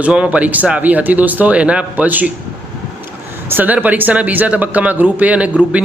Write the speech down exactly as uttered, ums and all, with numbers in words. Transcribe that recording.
યોજવામાં પરીક્ષા આવી હતી દોસ્તો. એના પછી સદર પરીક્ષાના બીજા તબક્કામાં ગ્રુપ એ અને ગ્રુપ બીની.